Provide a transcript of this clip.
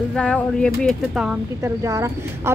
रहा है और ये भी इख्तिताम की तरफ जा रहा। अब।